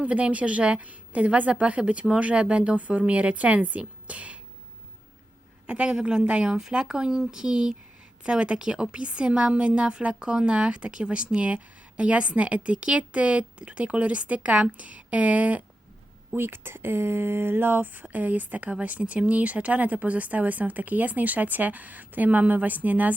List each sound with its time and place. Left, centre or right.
0.0 s a woman's voice: right
5.6 s a woman's voice: right
6.6 s a woman's voice: centre; by 15.6 s right
16.3 s speech: right
17.8 s speech: right